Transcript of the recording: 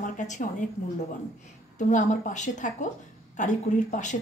আমার কাছে অনেক মূল্যবান। তোমরা আমার পাশে থাকো, কারিকুরির পাশে।